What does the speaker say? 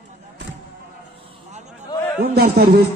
सुंदर सर्विस।